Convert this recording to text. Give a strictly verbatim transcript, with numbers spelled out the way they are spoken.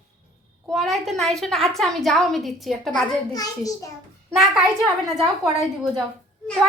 কড়াইতে নাই শোনা। আচ্ছা আমি যাও, আমি দিচ্ছি, একটা বাজে দিচ্ছি। না, কাইচি হবে না, যাও কড়াই দিব, যাও।